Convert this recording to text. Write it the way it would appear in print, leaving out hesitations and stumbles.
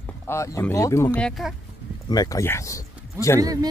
You go to Mecca? Mecca, yes. Вы были в